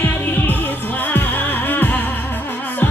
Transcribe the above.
That is why.